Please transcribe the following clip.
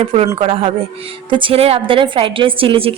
পূরণ করা হবে। তো ছেলের আবদারে fried rice, chilli chicken.